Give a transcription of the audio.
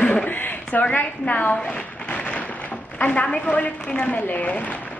So right now, ang dami ko ulit pinamili.